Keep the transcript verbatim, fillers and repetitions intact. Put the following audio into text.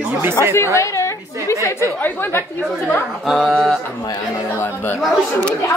You be safe. I'll see you later. You be safe too. Are you going back to Houston tomorrow? Uh, I might. I'm not gonna lie, but.